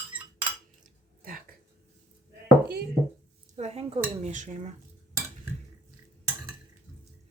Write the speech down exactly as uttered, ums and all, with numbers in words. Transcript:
Так. І легенько вимішуємо.